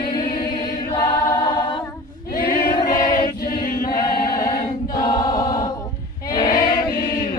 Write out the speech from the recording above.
Viva il reggimento! E viva!